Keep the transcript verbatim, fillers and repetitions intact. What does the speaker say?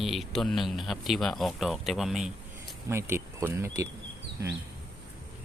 มีอีกต้นหนึ่งนะครับ ที่ว่าออกดอกแต่ว่าไม่ ไม่ติดผลไม่ติด อืม